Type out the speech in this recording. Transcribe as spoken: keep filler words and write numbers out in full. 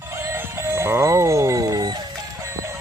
โอ้